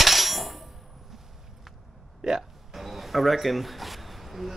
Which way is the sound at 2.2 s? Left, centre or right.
Right.